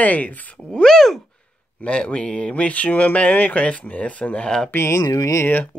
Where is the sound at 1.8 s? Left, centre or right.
Centre.